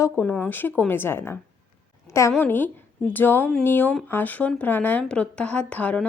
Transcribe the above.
কোনো অংশে কমে যায় না। তেমনই যম, নিয়ম, আসন, প্রাণায়াম, প্রত্যাহার, ধারণা।